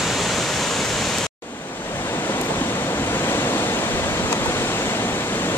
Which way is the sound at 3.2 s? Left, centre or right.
Left.